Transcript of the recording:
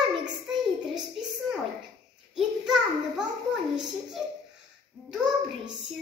Домик стоит расписной, и там на балконе сидит добрый.